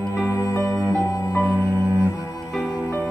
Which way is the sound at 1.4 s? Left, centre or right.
Right.